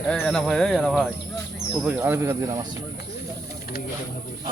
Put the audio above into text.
এই এনা ভাই, এই এনা ভাই, উপরে আরবি দিলাম আসছে।